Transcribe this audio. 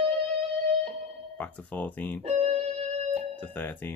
Back to 14, to 13.